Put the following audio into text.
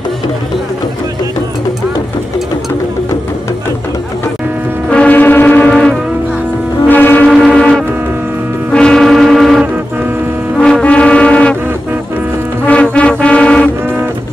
(no speech)